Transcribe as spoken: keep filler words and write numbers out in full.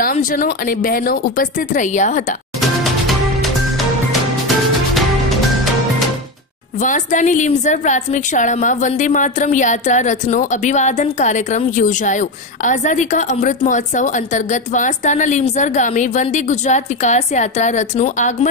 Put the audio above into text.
ગ્રામજનો અને બહેનો ઉપસ્થિત રહ્યા હતા. વાંસદાની લીમઝર પ્રાથમિક શાળામાં વંદે માતરમ યાત્રા રથનો અભિવાદન કાર્યક્રમ યોજાયો. આઝાદી કા અમૃત મહોત્સવ અંતર્ગત વાંસદાના લીમઝર ગામે વંદે ગુજરાત વિકાસ યાત્રા રથનું આગમન.